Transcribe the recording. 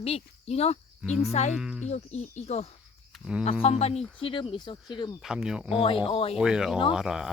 Big, inside 이거 company 기름 있어, 기름. 팜유. Oil, oil, 오일. You know? 알아.